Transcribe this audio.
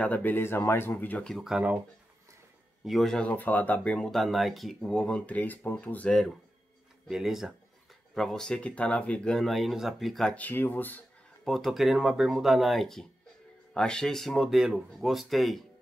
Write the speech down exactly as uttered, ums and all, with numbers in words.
Beleza? Mais um vídeo aqui do canal. E hoje nós vamos falar da bermuda Nike Woven três ponto zero, beleza? Pra você que tá navegando aí nos aplicativos, pô, tô querendo uma bermuda Nike, achei esse modelo, gostei.